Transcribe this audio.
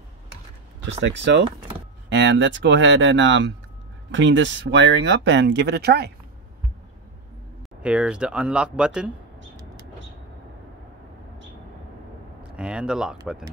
Just like so. And let's go ahead and clean this wiring up and give it a try. Here's the unlock button and the lock button.